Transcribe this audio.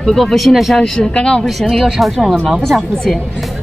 不过不幸的消息是，刚刚我不是行李又超重了吗？我不想付钱。